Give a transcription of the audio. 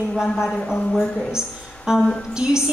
Run by their own workers. Do you see